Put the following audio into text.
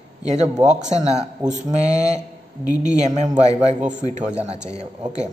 ये जो बॉक्स है ना उसमें DDMMYY वो फिट हो जाना चाहिए। ओके।